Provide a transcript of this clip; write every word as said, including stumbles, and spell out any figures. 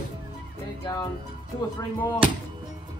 Keep going. Two or three more.